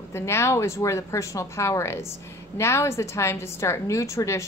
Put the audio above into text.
The now is where the personal power is. Now is the time to start new traditions.